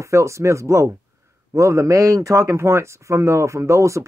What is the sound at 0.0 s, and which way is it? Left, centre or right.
Speech, right.